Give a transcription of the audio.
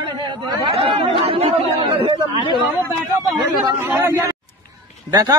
देखा।